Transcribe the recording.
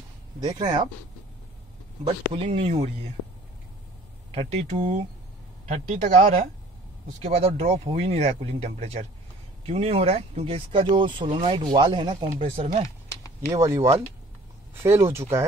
देख रहे हैं आप, बट कूलिंग नहीं हो रही है। 32 30 तक आ रहा है, उसके बाद अब ड्रॉप हो ही नहीं रहा है कूलिंग टेम्परेचर। क्यों नहीं हो रहा है? क्योंकि इसका जो सोलोनाइड वाल है ना कंप्रेसर में, ये वाली वाल फेल हो चुका है।